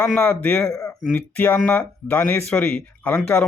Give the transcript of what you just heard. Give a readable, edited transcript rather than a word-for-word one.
నిత్యాన్న దానేశ్వరి అలంకారం.